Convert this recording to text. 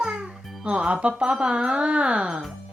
어, 아빠 빠바.